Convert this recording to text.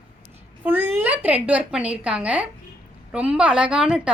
ஃபுல்லாக thread work பண்ணியிருக்காங்க. ரொம்ப அழகான.